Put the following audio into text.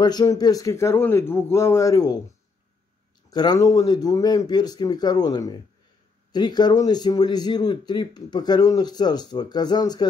Большой имперской короной двуглавый орел, коронованный двумя имперскими коронами. Три короны символизируют три покоренных царства – Казанское,